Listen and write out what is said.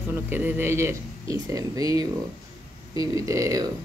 Que desde ayer hice en vivo, vi video.